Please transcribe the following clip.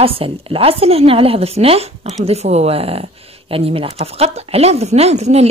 العسل هنا علاه ضفناه، راح نضيفه يعني ملعقة فقط. علاه ضفناه؟ ضفناه.